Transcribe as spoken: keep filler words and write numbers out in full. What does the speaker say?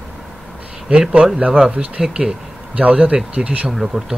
এরপর labour office থেকে জাওয়াজাতের চিঠি সংগ্রহ করতে।